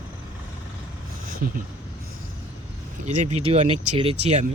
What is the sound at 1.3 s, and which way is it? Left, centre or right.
Speech, right.